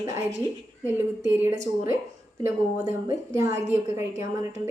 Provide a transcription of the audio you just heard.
അരി, നെല്ലുകുത്തേരിയുടെ ചോറ്, പിന്നെ ഗോതമ്പ്, രാഗിയൊക്കെ കഴിക്കാൻ പറഞ്ഞിട്ടുണ്ട്.